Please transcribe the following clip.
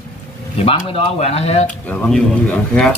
Thì bấm cái đó qua nó hết. Rồi bấm khác.